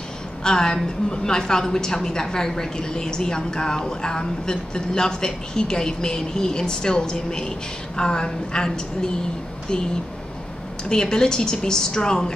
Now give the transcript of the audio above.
My father would tell me that very regularly as a young girl, the love that he gave me and he instilled in me, and the ability to be strong.